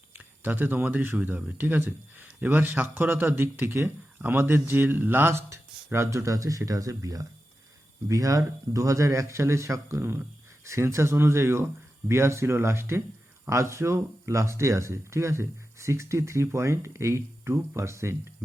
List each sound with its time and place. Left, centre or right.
0.1 s speech: right